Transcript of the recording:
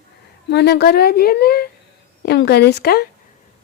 મને કરવા દે ને, એમ કરીશ કા?